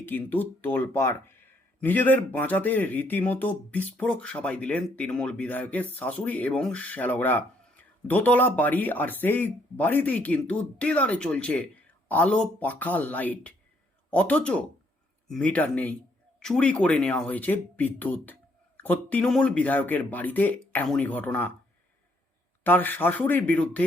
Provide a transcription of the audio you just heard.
কিন্তু তোলপাড়। নিজেদের বাঁচাতে রীতিমতো বিস্ফোরক সাফাই দিলেন তৃণমূল বিধায়কের শাশুড়ি এবং শ্যালকরা। দোতলা বাড়ি, আর সেই বাড়িতেই কিন্তু দেদারে চলছে আলো, পাখা, লাইট, অথচ মিটার নেই, চুরি করে নেওয়া হয়েছে বিদ্যুৎ। খোদ তৃণমূল বিধায়কের বাড়িতে এমনই ঘটনা। তার শাশুড়ির বিরুদ্ধে।